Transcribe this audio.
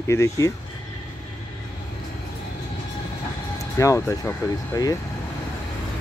ये देखिए यहाँ होता है शॉकर इसका ये।